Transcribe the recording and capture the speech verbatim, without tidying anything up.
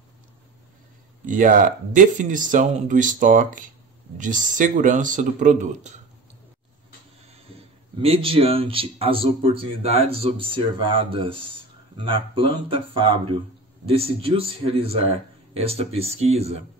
E a definição do estoque de segurança do produto. Mediante as oportunidades observadas na planta fabril, decidiu-se realizar esta pesquisa.